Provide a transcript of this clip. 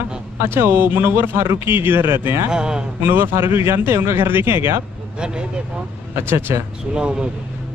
अच्छा, वो मुनव्वर फारूकी जिधर रहते हैं। हाँ। मुनव्वर फारूकी जानते हैं? उनका घर देखे हैं क्या आप? घर नहीं देखा हूँ। अच्छा। सुना हूँ मैं।